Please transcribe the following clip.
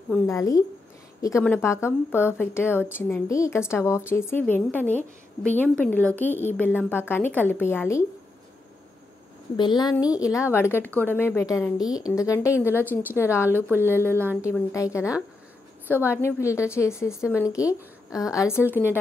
ఉండాలి. ఇక మన పాకం పర్ఫెక్ట్గా వచ్చిందండి. ఇక స్టవ్ ఆఫ్ చేసి వెంటనే బియ్యం పిండిలోకి ఈ బెల్లం పాకాన్ని కలిపేయాలి. బెల్లాన్ని ఇలా వడగట్టుకోవడమే బెటర్ అండి, ఎందుకంటే ఇందులో చిన్న చిన్న రాళ్ళు పుల్లలు లాంటివి ఉంటాయి కదా. సో వాటిని ఫిల్టర్ చేసేస్తే మనకి అరిసెలు తినేటప్పుడు.